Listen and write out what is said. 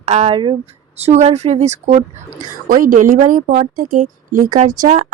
আর sugar free biscuit. ওই ডেলিভারির পর থেকে লিকার চা।